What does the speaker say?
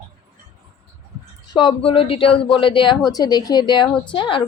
সবগুলো ডিটেলস বলে দেওয়া হচ্ছে, দেখিয়ে দেওয়া হচ্ছে। আর।